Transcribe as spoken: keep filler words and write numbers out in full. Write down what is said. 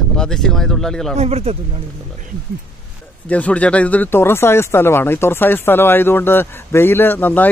പ്രാദേശികമായ തൊഴിലാളികളാണ് ഇവിടുത്തെ തൊഴിലാളികൾ. ജെയിംസ് കുട്ടി ചേട്ടാ, ഇതൊരു തുറസായ സ്ഥലമാണ്. ഈ തുറസായ സ്ഥലമായതുകൊണ്ട് വെയിൽ നന്നായി.